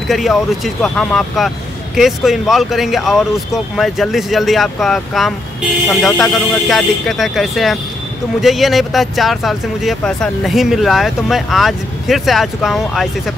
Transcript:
करिए और उस चीज़ को हम आपका केस को इन्वॉल्व करेंगे और उसको मैं जल्दी से जल्दी आपका काम समझौता करूँगा, क्या दिक्कत है, कैसे है। तो मुझे ये नहीं पता, 4 साल से मुझे ये पैसा नहीं मिल रहा है। तो मैं आज फिर से आ चुका हूँ ICICI।